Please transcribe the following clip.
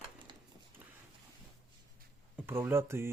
Управляти.